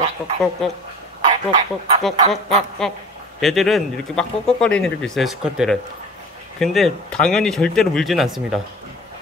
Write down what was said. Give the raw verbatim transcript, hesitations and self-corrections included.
꼭꼭꼭꼭 꼭꼭꼭꼭꼭꼭. 얘들은 이렇게 막 꼭꼭거리는 애들도 있어요, 수컷들은. 근데 당연히 절대로 물진 않습니다.